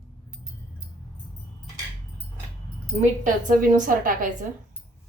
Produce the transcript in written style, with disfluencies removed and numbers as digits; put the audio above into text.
मीठ चवीनुसार टाकायचं.